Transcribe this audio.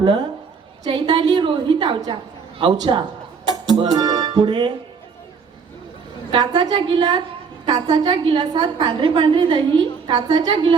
आपलं? चैताली रोहित आवचा. औचा, बर, पुढे. काचाच्या गिलासात पांढरे पांढरे दही, काचाच्या.